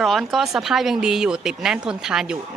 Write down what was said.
ร้อนก็สภาพยังดีอยู่ติดแน่นทนทานอยู่